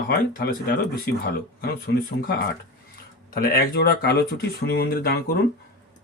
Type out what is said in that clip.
হয় তাহলে সেটা আরও বেশি ভালো, কারণ শনির সংখ্যা 8। তাহলে এক জোড়া কালো চুটি শনি মন্দিরে দান করুন।